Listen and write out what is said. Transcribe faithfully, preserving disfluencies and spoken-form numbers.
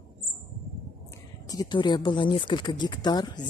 Территория была несколько гектар.